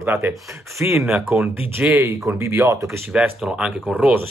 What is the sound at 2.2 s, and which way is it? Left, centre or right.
Speech, right.